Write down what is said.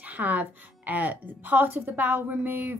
Have part of the bowel removed.